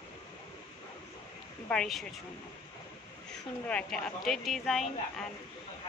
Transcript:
বারিশের জন্য সুন্দর একটা update design and.